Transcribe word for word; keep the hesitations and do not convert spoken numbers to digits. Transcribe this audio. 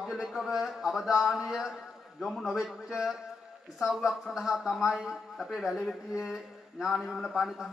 පෞද්ගලිකව අවධානය යොමු නොවෙච්ච ඉසව්වක් සඳහා තමයි අපේ වැලවිටියේ ඥාන විමල පඬිත.